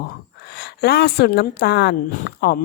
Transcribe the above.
ล่าสุดน้ำตาลออก